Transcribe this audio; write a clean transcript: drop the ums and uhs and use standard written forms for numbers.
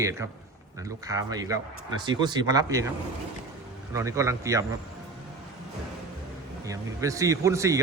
ครับนะลูกค้ามาอีกแล้วนะ4x4มารับเองครับ ตอนนี้ก็กำลังเตรียมครับ เนี่ยมีเป็น4x4